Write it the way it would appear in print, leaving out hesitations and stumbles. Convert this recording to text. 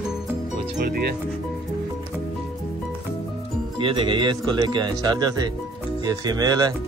वो छोड़ दिया। ये देखें, ये इसको लेके आए शारजा से, ये फीमेल है।